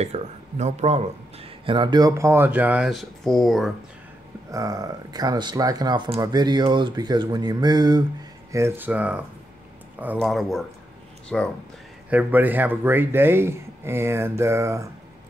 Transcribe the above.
No problem. And I do apologize for kind of slacking off on my videos, because when you move, it's a lot of work. So everybody have a great day, and